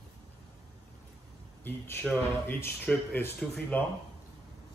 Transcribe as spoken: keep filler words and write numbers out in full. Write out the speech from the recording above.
Each, uh, each strip is two feet long.